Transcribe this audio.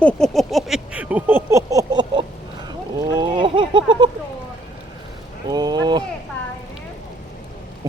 โอ้ โอ้